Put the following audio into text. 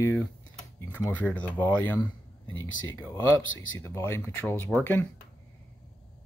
You can come over here to the volume and you can see it go up. So you see the volume controls working.